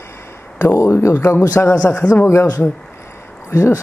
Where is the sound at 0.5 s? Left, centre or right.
Left.